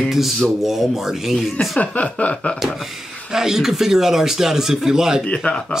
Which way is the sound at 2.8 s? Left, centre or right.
Centre.